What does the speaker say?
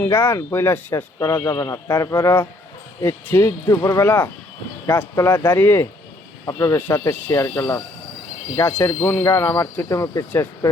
গান বইলা শেষ করা যাবে না। তারপরও এই ঠিক দুপুরবেলা গাছতলায় দাঁড়িয়ে আপনাদের সাথে শেয়ার করলাম। গাছের গুণগান আমার ছোটো মুখে শেষ করে।